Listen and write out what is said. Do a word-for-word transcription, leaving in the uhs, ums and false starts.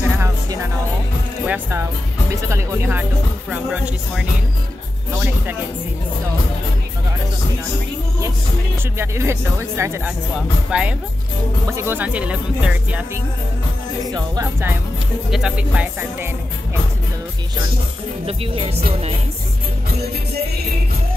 Gonna have dinner now. We are starved. Basically only had the food from brunch this morning. I wanna eat again since, so I got order something now. Yes, should be at the event though. It started at what, five, but it goes until eleven thirty, I think. So we'll have time, get a quick bite and then head to the location. The view here is so nice.